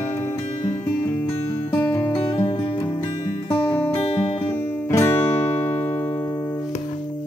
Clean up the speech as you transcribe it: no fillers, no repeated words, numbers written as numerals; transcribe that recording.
(no speech)